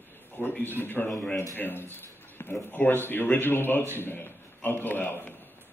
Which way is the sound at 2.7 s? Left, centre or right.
Left.